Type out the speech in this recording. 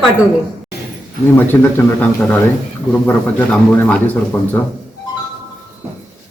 पाठवले. मी मच्छिंद्र चंद्रकांत कराळे, ग्रुप ग्रामपंचायत आंबवणे, माजी सरपंच.